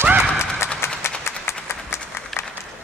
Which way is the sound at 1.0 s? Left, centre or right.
Left.